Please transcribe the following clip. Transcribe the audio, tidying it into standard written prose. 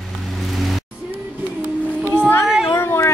He's not a normal.